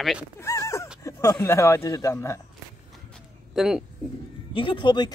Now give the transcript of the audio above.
Damn it. Oh no, I did have done that. Then you could probably.